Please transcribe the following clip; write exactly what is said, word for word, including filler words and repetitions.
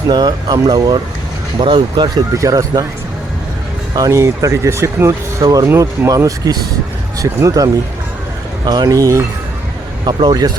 ना आमलावर बराच उपकार शेत बिचारास ना आणि तरीचे शिकणूत सवरणूत माणुसकी शिकणूत आम्ही आणि आपल्यावर जे.